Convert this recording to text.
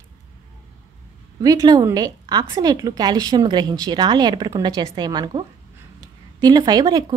వీటిలో ఉండే ఆక్సలేట్లు కాల్షియంను గ్రహించి రాళ్ళు ఏర్పడకుండా చేస్తాయి మనకు. దీనిలో ఫైబర్ ఎక్కువ.